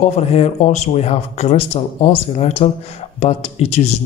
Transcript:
Over here also we have crystal oscillator, but it is